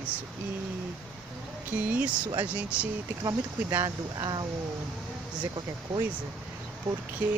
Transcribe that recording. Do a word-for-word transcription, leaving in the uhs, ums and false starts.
Isso. E que isso a gente tem que tomar muito cuidado ao dizer qualquer coisa, porque